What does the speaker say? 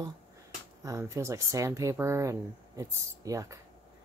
Feels like sandpaper, and it's yuck.